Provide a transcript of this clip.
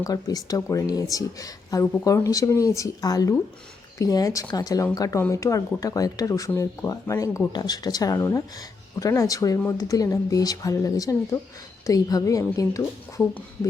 লঙ্কার পেস্টটাও করে নিয়েছি। আর উপকরণ হিসেবে নিয়েছি আলু, পেঁয়াজ, কাঁচা লঙ্কা, টমেটো আর গোটা কয়েকটা রসুনের কোয়া, মানে গোটা, সেটা ছাড়ানো না, ওটা না ঝোলের মধ্যে দিলে না বেশ ভালো লাগে জানো তো। তো এইভাবেই আমি কিন্তু খুব।